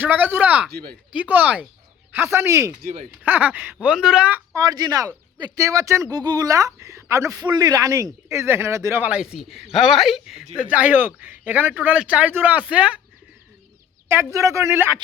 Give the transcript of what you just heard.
টাকা জোড়া। জি ভাই। কি কয় হাসানি? জি ভাই। বন্ধুরা, অরিজিনাল দেখতেই পাচ্ছেন গুগুগুলা, আপনি ফুললি রানিং। এই দেখেন, এটা দূরে ফালাইছি। হ্যাঁ ভাই, তো যাই হোক, এখানে টোটাল 4 জোড়া আছে, এক জোড়া করে নিলে।